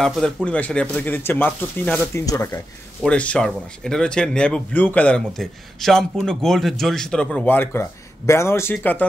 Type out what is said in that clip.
আপনাদের পূর্ণিমা শাড়ি আপনাদেরকে দিচ্ছে মাত্র 3300 টাকায়। ওরে সর্বনাশ! এটা রয়েছে নেভি ব্লু কালারের মধ্যে, সম্পূর্ণ গোল্ড জরি সুতার উপর ওয়ার্ক করা, বেনারসি কাতান।